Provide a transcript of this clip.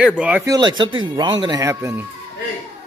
Here, bro, I feel like something's wrong gonna happen. Hey.